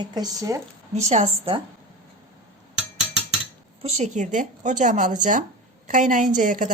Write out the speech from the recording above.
Kaşığı nişasta. Bu şekilde ocağıma alacağım. Kaynayıncaya kadar.